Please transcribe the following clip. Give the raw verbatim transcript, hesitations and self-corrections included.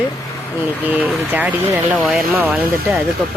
இன்றைக்கி இது ஜாடியிலும் நல்லா உயரமாக வளர்ந்துட்டு அதுக்கப்புறம்.